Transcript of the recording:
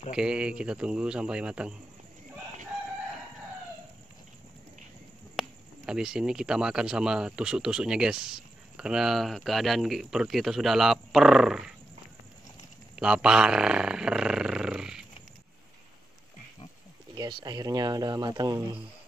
Oke, kita tunggu sampai matang. Habis ini kita makan sama tusuk-tusuknya guys, karena keadaan perut kita sudah lapar. Lapar. Guys, akhirnya udah matang.